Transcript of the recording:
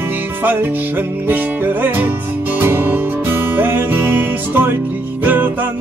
Die Falschen nicht gerät. Wenn's deutlich wird, dann